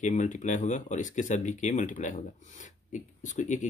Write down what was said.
के मल्टीप्लाई होगा और इसके साथ भी के मल्टीप्लाई होगा। इसको एक।